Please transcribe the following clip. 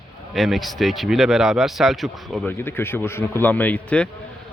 MXT ekibiyle beraber Selçuk o bölgede köşe vuruşunu kullanmaya gitti.